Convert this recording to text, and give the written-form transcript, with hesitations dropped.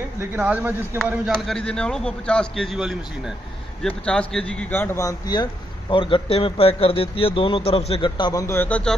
लेकिन आज मैं जिसके बारे में जानकारी देने वाला हूँ वो 50 केजी वाली मशीन है। ये 50 केजी की गांठ बांधती है और गट्टे में पैक कर देती है, दोनों तरफ से गट्टा बंद हो जाता है। चारों।